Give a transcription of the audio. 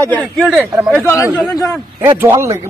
কি হল রে? এ, জল আন, জল আন, জল আন। এ, জল।